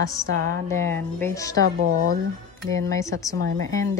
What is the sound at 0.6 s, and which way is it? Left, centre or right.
Speech, centre.